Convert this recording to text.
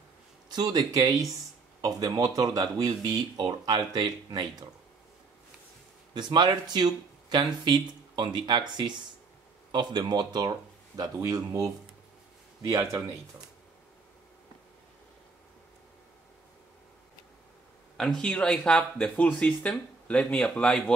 to the case of the motor that will be our alternator. The smaller tube can fit on the axis of the motor that will move the alternator. And here I have the full system. Let me apply